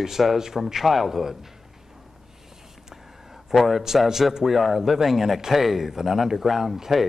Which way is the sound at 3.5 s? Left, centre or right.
Centre.